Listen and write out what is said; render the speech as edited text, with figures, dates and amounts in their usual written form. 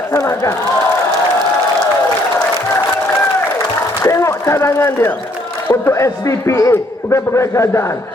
Laksanakan. Tengok cadangan dia untuk SBPA, pegawai-pegawai kerajaan.